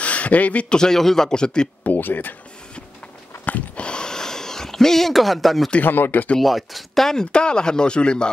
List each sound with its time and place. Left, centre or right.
0.0 s a sound: left
0.7 s a man's voice: centre
1.9 s speech: left
3.7 s a sound: left; by 5.7 s centre
5.8 s speech: left
6.4 s speech: centre
7.1 s speech: centre